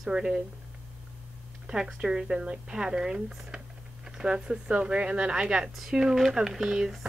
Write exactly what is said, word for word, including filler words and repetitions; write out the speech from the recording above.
Assorted textures and like patterns. So that's the silver, and then I got two of these.